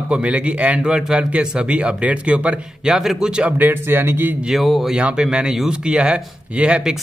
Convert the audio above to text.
आपको मिलेगी एंड्रॉयड 12 के सभी अपडेट्स के ऊपर, या फिर कुछ अपडेट्स यानी कि जो यहाँ पे मैंने यूज किया है ये है।